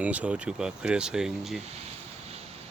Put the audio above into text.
양서류가 그래서인지.